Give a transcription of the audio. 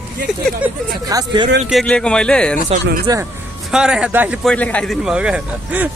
खास farewell cake लिएको मैले, हेर्न सक्नुहुन्छ। तर यहाँ दाइले पहिले खाइदिनु भयो क्या।